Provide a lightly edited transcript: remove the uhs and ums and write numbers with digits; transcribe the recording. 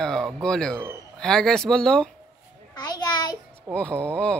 गोलू। হ্যাঁ गाइस बोल दो। Hi guys. ओहो।